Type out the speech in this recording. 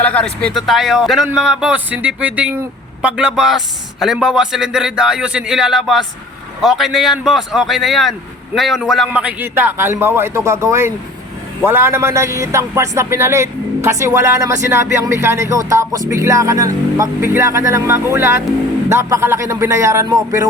Talaga, respeto tayo. Ganun mga boss, hindi pwedeng paglabas. Halimbawa, cylinder head ayusin, ilalabas. Okay na yan, boss, okay na yan. Ngayon, walang makikita. Halimbawa, ito gagawin. Wala naman nakikitang parts na pinalit kasi wala naman sinabi ang mekaniko. Tapos bigla ka na lang magulat. Napakalaki ng binayaran mo pero